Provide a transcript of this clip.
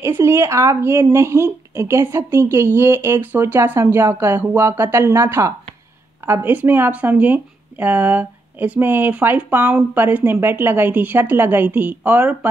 इसलिए आप ये नहीं कह सकती कि ये एक सोचा समझा हुआ कत्ल ना था। अब इसमें आप समझें, इसमें 5 पाउंड पर इसने बेट लगाई थी, शर्त लगाई थी और।